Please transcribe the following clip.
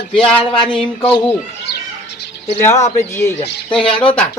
બે હાલવાની એમ કહું. એટલે હવે આપણે જઈએ ગયા. તો હેડો તા.